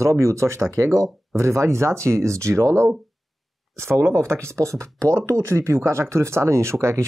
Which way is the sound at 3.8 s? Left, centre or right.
Right.